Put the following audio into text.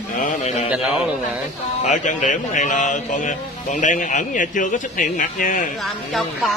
Đó, này là chanh ố luôn rồi. Ở trang điểm này là còn đang ẩn nha, chưa có xuất hiện mặt nha. Làm cho.